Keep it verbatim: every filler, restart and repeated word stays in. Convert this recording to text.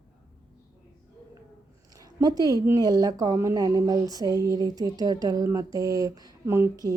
ಮತ್ತು ಇನ್ನೆಲ್ಲ ಕಾಮನ್ ಆ್ಯನಿಮಲ್ಸೇ ಈ ರೀತಿ ಟರ್ಟಲ್ ಮತ್ತು ಮಂಕಿ.